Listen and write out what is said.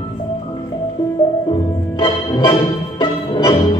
(no speech)